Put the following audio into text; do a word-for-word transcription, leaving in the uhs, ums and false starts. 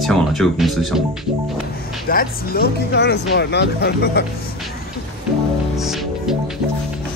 前往了这个公司项目。 That's low-key kind of smart, not gonna lie.